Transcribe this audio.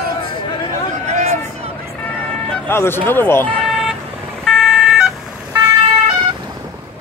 Oh, there's another one.